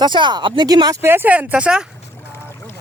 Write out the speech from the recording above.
চাচা, আপনি কি মাছ পেয়েছেন চাচা?